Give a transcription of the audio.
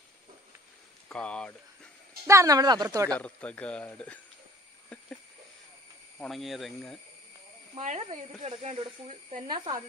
കാട്. ഇതാണ് നമ്മുടെ റബ്ബർ തോട്ടം. കറുത്ത കാട്, ഉണങ്ങിയ തെങ്ങ്. മഴ പെയ്തിട്ട് കിടക്കാണ്ട് ഇവിടെ ഫുൾ തെന്നാ സാധ്യത.